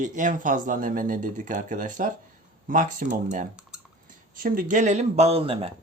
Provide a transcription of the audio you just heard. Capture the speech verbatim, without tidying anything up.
En fazla neme ne dedik arkadaşlar? Maksimum nem. Şimdi gelelim bağıl neme.